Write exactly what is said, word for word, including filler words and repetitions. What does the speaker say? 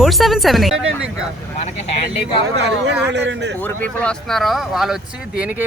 Four seven seven eight. మనకి handy poor people వస్తున్నారు. వాళ్ళు వచ్చి దేనికి?